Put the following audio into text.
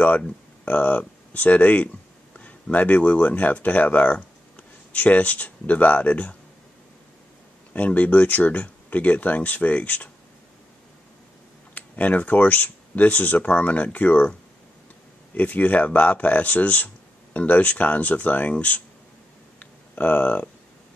God said eat, maybe we wouldn't have to have our chest divided and be butchered to get things fixed. And of course, this is a permanent cure. If you have bypasses and those kinds of things,